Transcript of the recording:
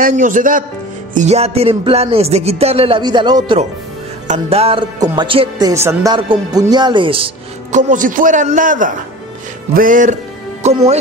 Años de edad y ya tienen planes de quitarle la vida al otro. Andar con machetes, andar con puñales, como si fuera nada. Ver cómo